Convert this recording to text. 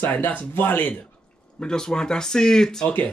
Sign. That's valid. Mi just want a seat. Okay.